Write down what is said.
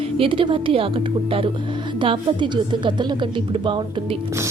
ఎదుటి వారిని ఆకట్టుకుంటారు. దాంపత్య జీవితం గతంలో కంటే ఇప్పుడు బాగుంటుంది.